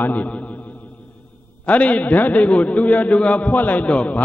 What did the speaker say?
နေတယ်။ အဲ့ဒီဓာတ်တွေကိုတူရတူကဖွက်လိုက်တော့ဘာ